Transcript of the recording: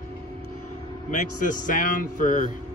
Makes this sound for